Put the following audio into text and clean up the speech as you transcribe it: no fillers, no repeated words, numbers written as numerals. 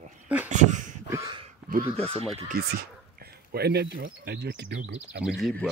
Budu hujasoma Kikisii. Najua kidogo. Mjibu.